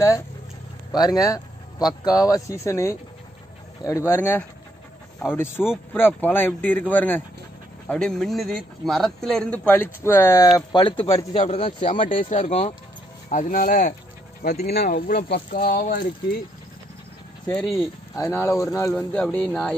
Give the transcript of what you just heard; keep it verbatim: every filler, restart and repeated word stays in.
பாருங்க, பக்காவாக சீசனு எப்படி பாருங்க, அப்படி சூப்பராக பழம் எப்படி இருக்கு பாருங்க, அப்படியே மின்னுது. மரத்துல இருந்து பழிச்சு பழுத்து பறித்து சாப்பிட்றது தான் செம டேஸ்ட்டாக இருக்கும். அதனால பார்த்தீங்கன்னா அவ்வளோ பக்காவாக இருக்குது. சரி, அதனால் ஒரு நாள் வந்து அப்படியே நான்.